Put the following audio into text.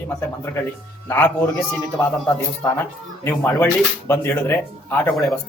ಮತ್ತೆ ಮಂತ್ರಗಳ್ಳಿ 4 ಊರಿಗೆ ಸೀಮಿತವಾದಂಥ ದೇವಸ್ಥಾನ. ನೀವು ಮಳವಳ್ಳಿ ಬಂದು ಹೇಳಿದ್ರೆ ಆಟೋಗಳ ವ್ಯವಸ್ಥೆ.